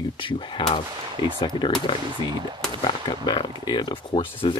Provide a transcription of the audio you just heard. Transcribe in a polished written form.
To have a secondary magazine and a backup mag. And of course, this is